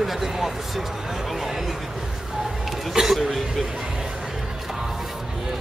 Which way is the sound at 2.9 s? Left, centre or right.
Centre.